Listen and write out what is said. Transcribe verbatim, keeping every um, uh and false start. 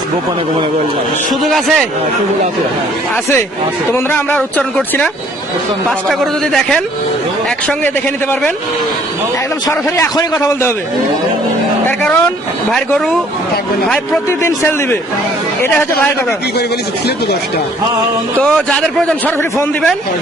গোপনে গোপনে বললাম। সুযোগ আছে? সুযোগ আছে। আছে। তো বন্ধুরা, আমরা আর উচ্চারণ করছি না। পাঁচটা করে যদি দেখেন, একসঙ্গে দেখে নিতে পারবেন। একদম সরাসরি এখনই কথা বলতে হবে, তার কারণ ভাইয়ের গরু ভাই প্রতিদিন সেল দিবে, এটা হচ্ছে ভাইয়ের কথা। কি করে বলিস, ছিল তো দশটা। তো যাদের প্রয়োজন সরাসরি ফোন দিবেন।